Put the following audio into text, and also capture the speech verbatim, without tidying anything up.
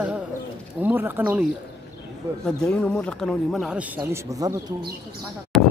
أمورنا قانونية مبدئيا، أمورنا قانونية، ما نعرفش علاش بالضبط و...